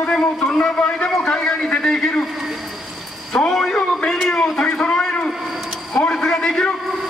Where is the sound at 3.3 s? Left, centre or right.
Centre.